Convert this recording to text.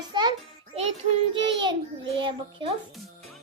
Arkadaşlar turuncu renkliye bakıyoruz.